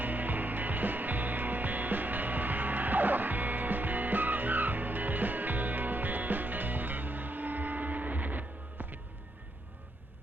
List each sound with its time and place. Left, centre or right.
0.0 s music: right